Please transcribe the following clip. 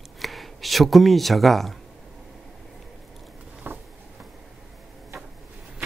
植民者が。